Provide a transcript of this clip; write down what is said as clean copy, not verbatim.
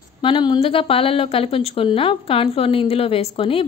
మనం ముందుగా పాలల్లో కలిపించుకున్న కార్న్ఫ్లోర్ని ఇందులో వేసుకొని